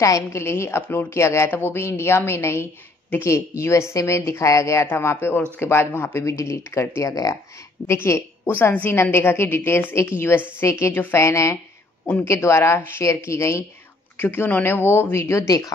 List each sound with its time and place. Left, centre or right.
0.0 s a woman's voice: left
4.8 s a woman's voice: left
7.8 s a woman's voice: left
11.2 s a woman's voice: left
14.1 s a woman's voice: left